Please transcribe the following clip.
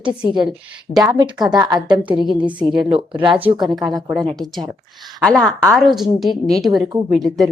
Serial damn it కథ అద్దం తిరిగింది సీరియల్లో రాజీవ్ కనకాల కూడా నటించారు. అలా ఆ రోజు నుండి నేటి వరకు వీళ్ళిద్దరూ.